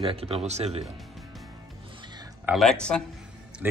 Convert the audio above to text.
Aqui para você ver. Alexa,